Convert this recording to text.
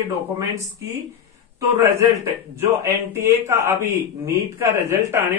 documents की, तो result जो एनटीए का अभी नीट का रिजल्ट आने